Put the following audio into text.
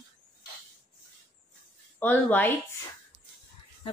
All whites.